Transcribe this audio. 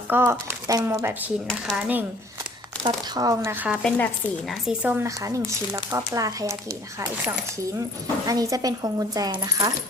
ก็แตงโมแบบชิ้นนะคะ1ฟักทองนะคะ เป็นแบบสีนะสีส้มนะคะ1ชิ้น แล้วก็ปลาไทยากินะคะ อีก 2 ชิ้น อันนี้จะเป็นพวงกุญแจนะคะ